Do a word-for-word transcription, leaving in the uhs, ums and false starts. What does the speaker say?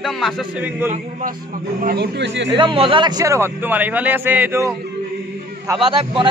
একদম মাছৰ swimming pool, একদম মজা লাগছে আৰু ঘৰটো। মানে এইফালে আছে এইটো ধাবা টাইপ বনাই।